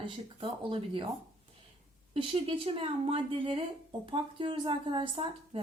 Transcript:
Işık da olabiliyor. Işığı geçirmeyen maddelere opak diyoruz arkadaşlar.